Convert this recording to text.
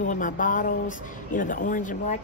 With my bottles, you know, the orange and black.